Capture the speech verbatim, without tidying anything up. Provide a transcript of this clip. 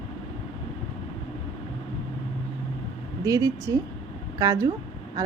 দিয়ে দিচ্ছি কাজু। আর।